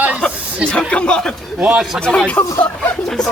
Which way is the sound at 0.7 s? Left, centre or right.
Centre.